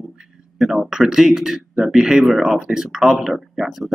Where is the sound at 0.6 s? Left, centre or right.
Centre.